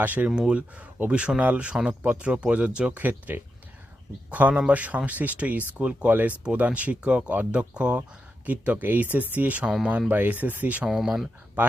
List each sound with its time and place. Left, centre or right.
0.0 s speech: right
0.3 s speech: centre
1.7 s speech: centre
3.0 s speech: right
10.8 s speech: centre
11.6 s speech: right